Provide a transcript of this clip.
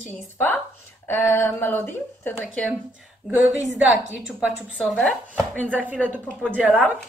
Dzieciństwa Melody, te takie gwizdaki chupa chupsowe, więc za chwilę tu popodzielam.